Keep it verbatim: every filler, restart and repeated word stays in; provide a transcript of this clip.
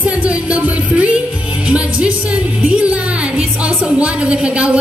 Contender number three, Magician Dylan. He's also one of the Kagawad.